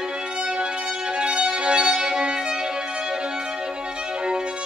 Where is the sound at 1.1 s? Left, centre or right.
Right.